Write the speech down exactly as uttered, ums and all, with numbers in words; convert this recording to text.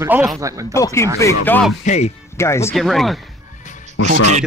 I'm a fucking big dog. Hey, guys, get ready. Fucking.